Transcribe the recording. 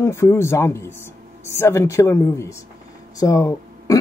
Fu Zombies. 7 killer movies. So,